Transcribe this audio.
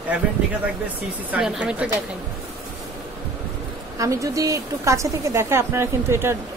অ্যাভেন্ট লেখা থাকবে, সিসি। আমি একটু দেখাই, আমি যদি একটু কাছে থেকে দেখাই আপনারা কিন্তু এটা।